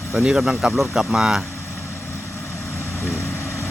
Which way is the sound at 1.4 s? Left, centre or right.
Left.